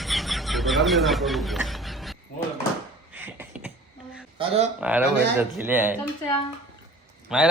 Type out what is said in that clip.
मायरा वर घातलेली आहे. चमचा. मायरा.